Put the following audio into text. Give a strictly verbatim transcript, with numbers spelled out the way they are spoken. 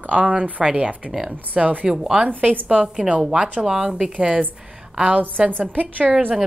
On Friday afternoon. So if you're on Facebook, you know, watch along because I'll send some pictures. I'm gonna